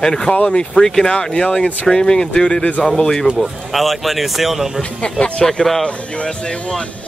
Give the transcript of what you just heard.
And calling me freaking out and yelling and screaming, and dude, it is unbelievable. I like my new sale number. Let's check it out. USA 1.